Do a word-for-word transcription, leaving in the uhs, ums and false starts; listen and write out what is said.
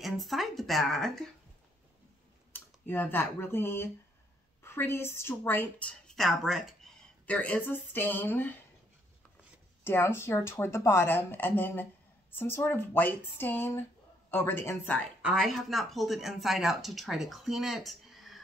Inside the bag, you have that really pretty striped fabric. There is a stain down here toward the bottom and then some sort of white stain over the inside. I have not pulled it inside out to try to clean it.